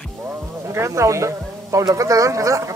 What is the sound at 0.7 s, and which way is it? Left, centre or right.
Speech, right.